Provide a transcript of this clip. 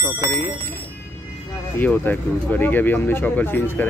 Shocker है ये होता है क्रूज का, ठीक है। अभी हमने शॉकर चेंज करा।